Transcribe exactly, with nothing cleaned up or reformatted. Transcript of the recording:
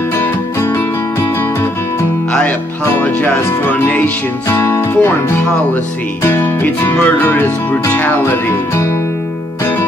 I apologize for our nation's foreign policy, its murderous brutality.